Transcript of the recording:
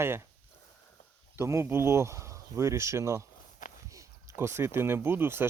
Тому було вирішено, косити не буду, все.